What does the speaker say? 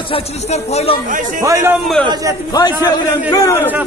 Çəkilişlər paylanmır. Paylanmır. Xahiş edirəm, görün.